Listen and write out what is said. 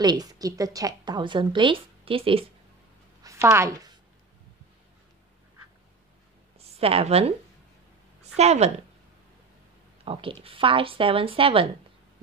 Place. Kita check thousand place. This is 5, 7, 7. Okay, 5, 7, 7.